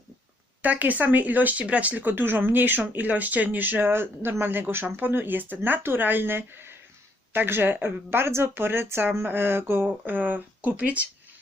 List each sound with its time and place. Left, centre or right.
0.6 s speech: right